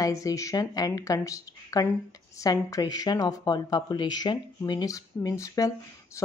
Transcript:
And concentration of population, municipal.